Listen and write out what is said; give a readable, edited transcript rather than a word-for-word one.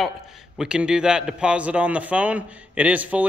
We can do that deposit on the phone. It is fully